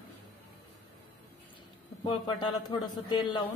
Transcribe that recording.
पोळपाटाला थोडंसं तेल लावून.